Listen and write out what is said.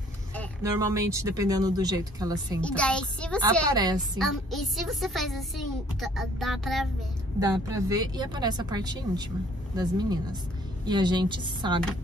É. Normalmente, dependendo do jeito que ela senta, E daí, se você aparece. E se você faz assim, dá pra ver. Dá pra ver e aparece a parte íntima das meninas. E a gente sabe.